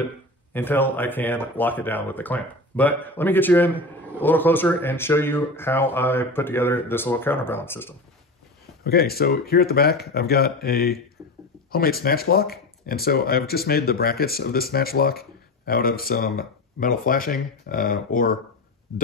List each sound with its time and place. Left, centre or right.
0.5 s speech: centre
8.8 s speech: left
11.2 s a sound: centre
11.7 s speech: left